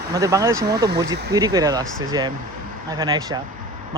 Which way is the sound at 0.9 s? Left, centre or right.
Right.